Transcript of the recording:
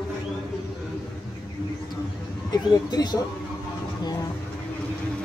Even de Trisha. Yeah.